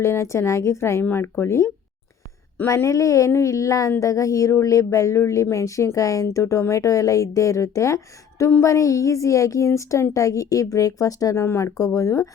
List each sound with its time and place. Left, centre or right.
0.0 s a woman's voice: left